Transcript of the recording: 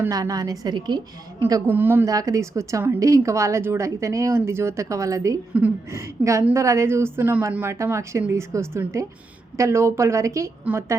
నాన్న అనేసరికి ఇంకా గుమ్మం దాకా తీసుకొచ్చామండి. ఇంకా వాళ్ళ చూడ అయితేనే ఉంది జ్యోతక్క వాళ్ళది. ఇంకా అందరూ అదే చూస్తున్నాం అనమాట మా అక్షయని తీసుకొస్తుంటే. ఇంకా లోపల వరకు మొత్తానికి.